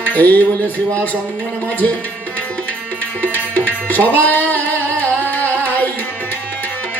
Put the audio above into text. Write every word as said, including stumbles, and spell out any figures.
এই বলে শ্রীবাস অঙ্গন মাঝে সবাই।